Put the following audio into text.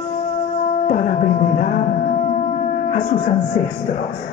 Para venerar a sus ancestros.